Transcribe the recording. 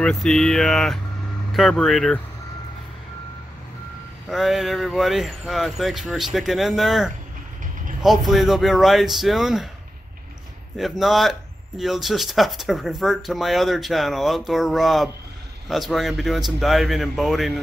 With the carburetor. All right, everybody, thanks for sticking in there. Hopefully there'll be a ride soon. If not, you'll just have to revert to my other channel, Outdoor Rob. That's where I'm going to be doing some diving and boating.